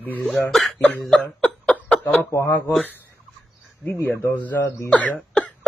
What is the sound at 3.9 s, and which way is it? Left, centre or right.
Speech, left.